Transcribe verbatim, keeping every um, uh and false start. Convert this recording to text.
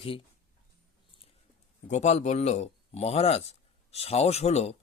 গোপাল বলল, মহারাজ, সাহস হলো।